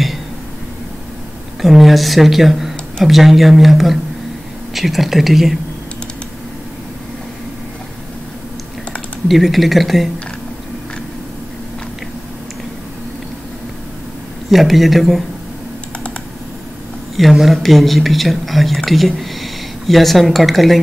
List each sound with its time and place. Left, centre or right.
1.6 s speech: centre
9.3 s speech: centre
14.5 s speech: centre
17.2 s speech: centre